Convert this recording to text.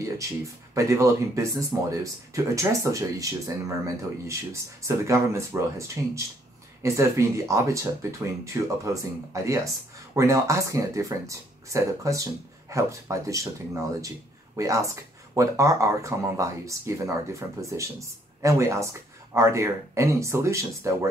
Achieved by developing business models to address social issues and environmental issues, so the government's role has changed. Instead of being the arbiter between two opposing ideas, we're now asking a different set of questions helped by digital technology. We ask, what are our common values given our different positions? And we ask, are there any solutions that work?